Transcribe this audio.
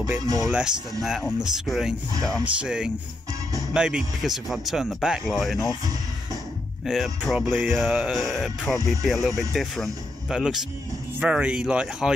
Bit more less than that on the screen that I'm seeing. Maybe because if I turn the backlighting off, it'll probably be a little bit different. But it looks very like high.